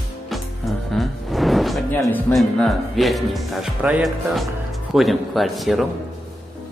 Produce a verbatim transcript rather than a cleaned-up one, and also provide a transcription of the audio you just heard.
Угу. Поднялись мы на верхний этаж проекта. Входим в квартиру.